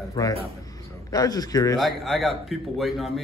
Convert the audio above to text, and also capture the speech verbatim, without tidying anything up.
Right. Happen, so. I was just curious. But I, I got people waiting on me.